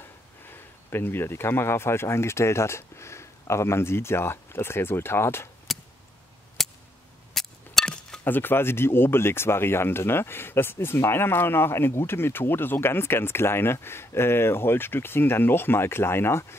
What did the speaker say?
Wenn wieder die Kamera falsch eingestellt hat. Aber man sieht ja das Resultat. Also quasi die Obelix-Variante. Ne? Das ist meiner Meinung nach eine gute Methode, so ganz, ganz kleine Holzstückchen, dann nochmal kleiner.